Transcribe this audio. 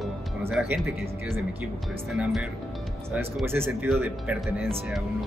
Conocer a gente que ni siquiera es de mi equipo, pero este Amber, ¿sabes? Como ese sentido de pertenencia a un lugar.